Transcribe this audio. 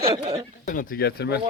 Sıkıntı getirmez.